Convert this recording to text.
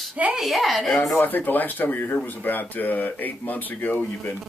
Hey, yeah, it is. And I know, I think the last time you were here was about 8 months ago. You've been